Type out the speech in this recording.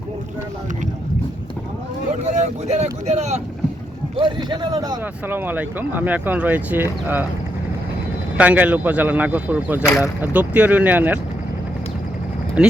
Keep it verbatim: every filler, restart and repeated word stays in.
আসসালামু আলাইকুম। আমি এখন রয়েছি আহ, টাঙ্গাইল উপজেলা, নাগরপুর উপজেলার দপ্তিয়র ইউনিয়নের।